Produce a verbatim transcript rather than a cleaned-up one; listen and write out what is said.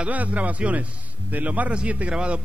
Las nuevas grabaciones de lo más reciente grabado.